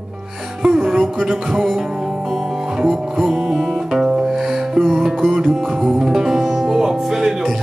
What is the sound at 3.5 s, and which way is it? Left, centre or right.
Music, centre.